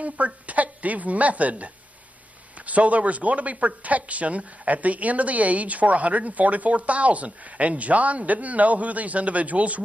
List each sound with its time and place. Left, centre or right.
0.0 s a woman's voice: right